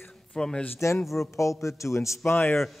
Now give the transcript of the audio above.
From his Denver pulpit to inspire.